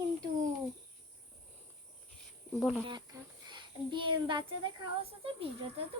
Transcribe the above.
কিন্তু বলো। বাচ্চাদের খাওয়ার সাথে ভিডিওটা তো।